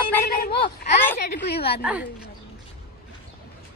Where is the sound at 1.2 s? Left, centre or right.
Left.